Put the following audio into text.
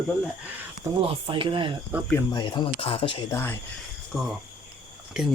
นั่นแหละทั้งหลอดไฟก็ได้ต้องเปลี่ยนใหม่ทั้งหลังคาก็ใช้ได้ ก็ แค่นี้